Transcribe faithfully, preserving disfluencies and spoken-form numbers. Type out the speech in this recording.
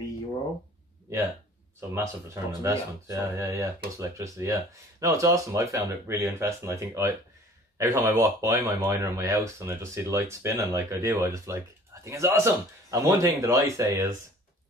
Euro. Yeah. So massive return on investment. Yeah, yeah, yeah. Plus electricity. Yeah. No, it's awesome. I found it really interesting. I think I, every time I walk by my miner in my house and I just see the light spinning like I do, I just like, I think it's awesome. And one thing that I say is,